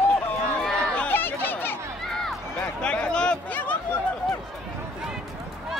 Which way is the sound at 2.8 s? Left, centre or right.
Centre.